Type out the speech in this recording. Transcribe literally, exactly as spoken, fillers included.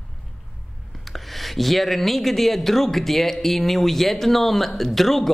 Jer nigdje drugdje i ni u jednom drugom.